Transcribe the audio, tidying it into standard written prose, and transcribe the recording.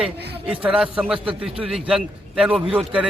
એ થરાદ સમસ્ત ત્રિશુલી સંઘ તેનો વિરોધ કરે.